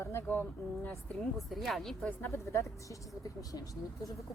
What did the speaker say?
Streamingu seriali to jest nawet wydatek 30 zł miesięcznie. Niektórzy wykupują.